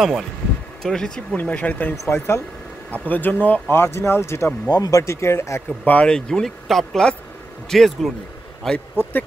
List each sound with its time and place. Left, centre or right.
0.0 s speech: centre
0.8 s speech: centre
1.3 s speech: centre
2.0 s speech: left
2.9 s speech: left
4.6 s speech: left
5.0 s speech: left
5.9 s speech: centre
8.7 s speech: left